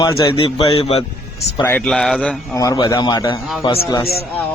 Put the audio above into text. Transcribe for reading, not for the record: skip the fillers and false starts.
અમારા જયદીપભાઈ સ્પ્રાઇટ લાવ્યા છે અમારા બધા માટે, ફર્સ્ટ ક્લાસ.